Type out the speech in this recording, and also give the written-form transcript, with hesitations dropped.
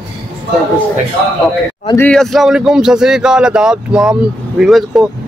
Thank you sir. हाँ जी, अस्सलाम वालेकुम, सत श्री अकाल, आदाब तमाम व्यूअर्स को।